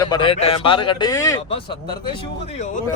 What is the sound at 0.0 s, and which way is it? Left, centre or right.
A man's voice, centre.